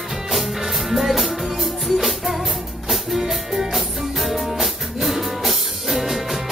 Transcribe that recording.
窓に映ったプレトガス。